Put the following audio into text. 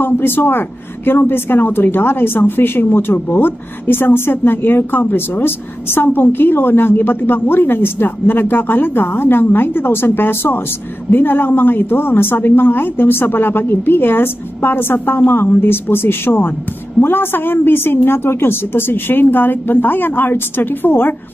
Compressor. Kinumpiska ng otoridad ang isang fishing motorboat, isang set ng air compressors, 10 kilo ng iba't ibang uri ng isda na nagkakahalaga ng 90,000 pesos. Dinala ang mga ito ang nasabing mga items sa Palapag MPS para sa tamang disposisyon. Mula sa MBC Network News, ito si Jane Galit Bantayan, RH34.